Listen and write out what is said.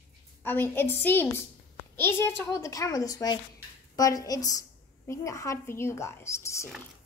I mean, it seems easier to hold the camera this way, but it's making it hard for you guys to see.